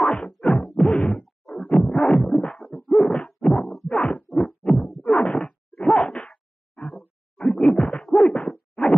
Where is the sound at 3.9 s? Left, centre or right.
Centre.